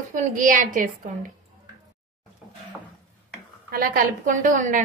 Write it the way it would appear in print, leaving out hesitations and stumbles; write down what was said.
Spoon గీ add చేసుకోండి. అలా కలుపుకుంటూ ఉండండి.